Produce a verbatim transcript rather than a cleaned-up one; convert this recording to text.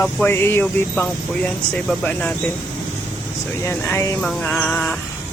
Po ay A U B Bank po yan sa ibaba natin. So yan ay mga